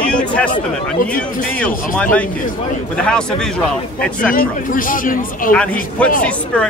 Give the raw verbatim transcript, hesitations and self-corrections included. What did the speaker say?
New Testament, a new deal am I making with the house of Israel, et cetera. Christians And he puts his spirit.